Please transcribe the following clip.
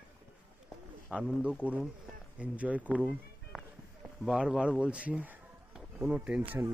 আনন্দ করুন, এনজয় করুন। বারবার বলছি, কোনো টেনশন।